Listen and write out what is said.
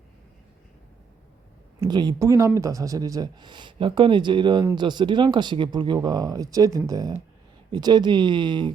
이제 이쁘긴 합니다. 사실 이제 약간 이제 이런 저 스리랑카식의 불교가 이 째디인데, 이 째디.